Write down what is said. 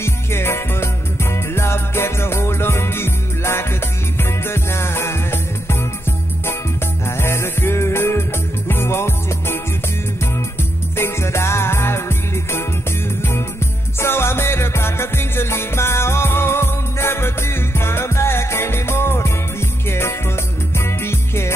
Be careful, love gets a hold on you like a thief in the night. I had a girl who wanted me to do things that I really couldn't do. So I made her pack her things and leave my home, never to come back anymore. Be careful, be careful.